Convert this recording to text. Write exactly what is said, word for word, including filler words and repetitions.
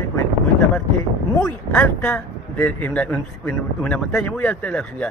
En una parte muy alta, de, en, una, en una montaña muy alta de la ciudad.